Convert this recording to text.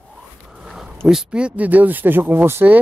O Espírito de Deus esteja com você.